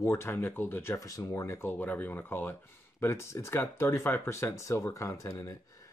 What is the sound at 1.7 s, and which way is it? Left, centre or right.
Speech, left.